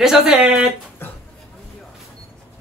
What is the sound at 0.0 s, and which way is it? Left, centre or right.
Speech, centre.